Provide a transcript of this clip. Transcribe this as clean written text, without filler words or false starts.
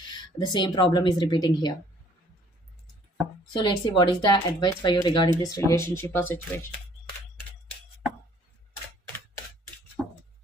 The same problem is repeating here. So let's see what is the advice for you regarding this relationship or situation.